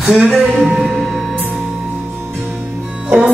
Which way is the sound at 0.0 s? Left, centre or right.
Centre.